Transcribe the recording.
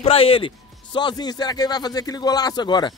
Pra ele. Sozinho, será que ele vai fazer aquele golaço agora?